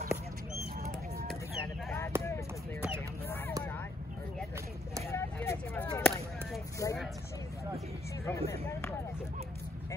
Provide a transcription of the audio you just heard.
Is that a bad thing because they are down the line shot? Or do you understand what I'm saying? Like.